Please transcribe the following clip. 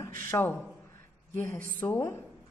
शौ, ये है सो।